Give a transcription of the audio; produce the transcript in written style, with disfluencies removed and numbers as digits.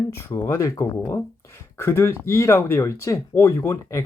주어가 될 거고 그들이라고 되어 있지? 이건.